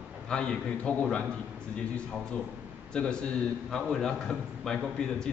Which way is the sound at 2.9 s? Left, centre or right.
Centre.